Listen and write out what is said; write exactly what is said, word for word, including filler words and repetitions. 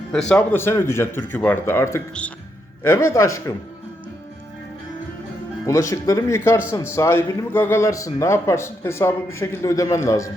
Hesabı da sen ödeyeceksin Türkü Bar'da artık. Evet aşkım. Bulaşıkları mı yıkarsın, sahibini mi gagalarsın, ne yaparsın? Hesabı bir şekilde ödemen lazım.